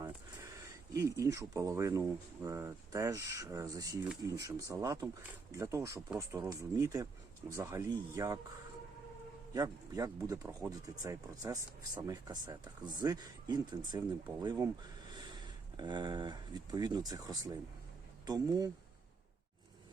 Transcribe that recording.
І іншу половину теж засію іншим салатом, для того, щоб просто розуміти взагалі, як буде проходити цей процес в самих касетах з інтенсивним поливом відповідно цих рослин. Тому.